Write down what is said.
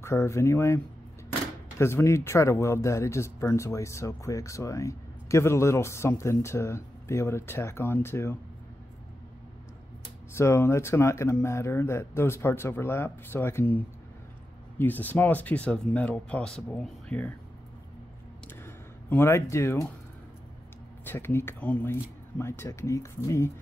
curve anyway, because when you try to weld that, it just burns away so quick. So I give it a little something to be able to tack onto. So that's not going to matter that those parts overlap, so I can use the smallest piece of metal possible here. And what I do, technique only, my technique for me,